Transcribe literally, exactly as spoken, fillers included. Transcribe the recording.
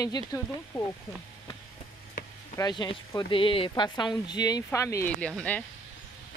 Tem de tudo um pouco, pra gente poder passar um dia em família, né?